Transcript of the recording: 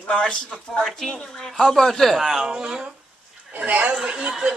March the 14th. How about that? Wow. And that was Ethan.